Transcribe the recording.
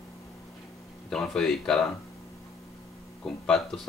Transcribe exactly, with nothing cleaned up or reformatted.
Esta mano fue dedicada con patos.